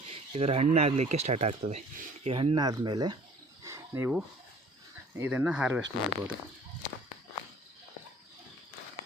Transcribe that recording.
ಇದರ ಹಣ್ಣಾಗಲಿಕ್ಕೆ ಸ್ಟಾರ್ಟ್ ಆಗ್ತದೆ. ಈ ಹಣ್ಣಾದಮೇಲೆ ನೀವು ಇದನ್ನು ಹಾರ್ವೆಸ್ಟ್ ಮಾಡ್ಬೋದು.